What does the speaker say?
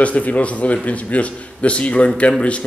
Este filósofo de principios de siglo en Cambridge.